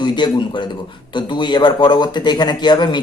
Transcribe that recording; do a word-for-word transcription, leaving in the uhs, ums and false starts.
দুই দিয়ে গুণ করে দেবো। তো দুই, এবার পরবর্তীতে এখানে কি হবে?